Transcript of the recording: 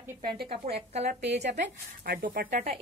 আপনি প্যান্টের কাপড় এক কালার পেয়ে যাবেন। আর দোপাট্টাটা।